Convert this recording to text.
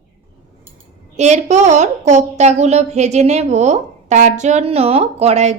এরপর কোপ্তাগুলো ভেজে নেব। তার জন্য কড়াই।